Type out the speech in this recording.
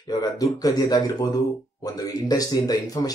ಇವಾಗ ದುಡ್ಡು ಕದಿಯೋದಾಗಿರ್ಬೋದು, ಒಂದು ಇಂಡಸ್ಟ್ರಿಯಿಂದ ಇನ್ಫಾರ್ಮೇಶನ್.